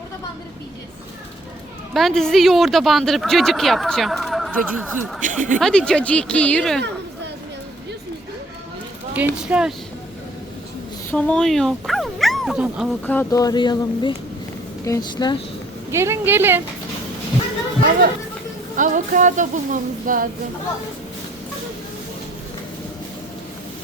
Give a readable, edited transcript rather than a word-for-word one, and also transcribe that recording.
Orada bandırıp yiyeceğiz. Ben de sizi yoğurda bandırıp cacık yapacağım. Caciki. Hadi caciki yürü. Almamız lazım yalnız, biliyorsunuz değil mi? Gençler. Somon yok. Buradan avokado arayalım bir. Gençler. Gelin gelin. Avokado bulmamız lazım.